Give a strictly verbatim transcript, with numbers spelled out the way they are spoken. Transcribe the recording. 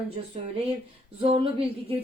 Önce söyleyin. Zorlu bilgi.